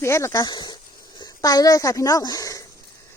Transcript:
GPS แล้วก็ ไปเลยค่ะพี่น้อง